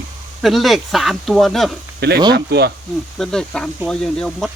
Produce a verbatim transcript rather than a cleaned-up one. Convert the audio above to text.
เป็นเลขสามตัวเนอะ เป็นเลขสามตัว อืมเป็นเลขสามตัวอย่างเดียวหมด